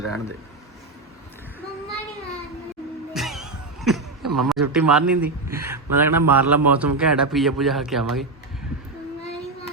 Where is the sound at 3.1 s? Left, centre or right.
Centre.